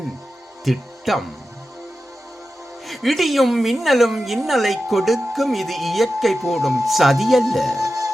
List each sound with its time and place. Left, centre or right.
0.6 s speech: centre
2.8 s a woman's voice: centre
7.8 s music: right